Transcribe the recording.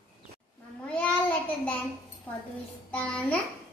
මම ඔයාලට දැන් පොදු ස්ථාන.